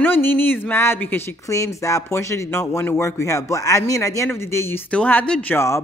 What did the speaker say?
I know Nene is mad because she claims that Porsha did not want to work with her. But I mean, at the end of the day, you still had the job.